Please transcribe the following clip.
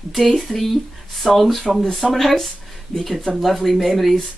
Day 3, Songs from the Summerhouse, making some lovely memories.